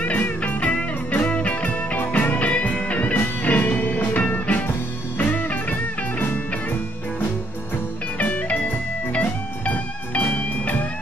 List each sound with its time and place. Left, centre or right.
0.0 s music: left
8.2 s music: left